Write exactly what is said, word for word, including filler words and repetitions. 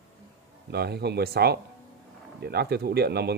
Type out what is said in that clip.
Đời hai không một sáu. Điện áp tiêu thụ điện là một.